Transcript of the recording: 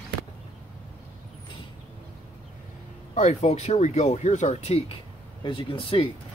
All right, folks, here we go. Here's our teak, as you can see.